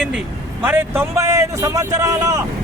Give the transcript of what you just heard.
మరి 95 సంవత్సరాల.